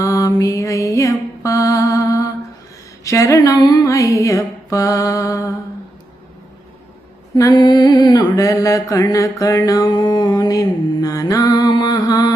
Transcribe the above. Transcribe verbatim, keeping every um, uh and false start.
ಸ್ವಾಮಿ ಅಯ್ಯಪ್ಪ, ಶರಣಂ ಅಯ್ಯಪ್ಪ. ನನ್ನೊಡಲ ಕಣ ಕಣವು ನಿನ್ನ ನಾಮ.